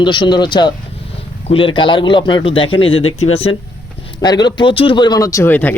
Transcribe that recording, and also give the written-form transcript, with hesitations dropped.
সুন্দর সুন্দর হচ্ছে কুলের কালারগুলো আপনারা একটু দেখেন, এই যে দেখতে পাচ্ছেন। আর এগুলো প্রচুর পরিমাণ হচ্ছে হয়ে থাকে।